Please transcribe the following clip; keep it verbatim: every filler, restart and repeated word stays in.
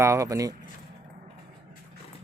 าวครับวันนี้